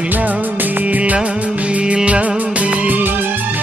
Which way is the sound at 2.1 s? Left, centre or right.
Right.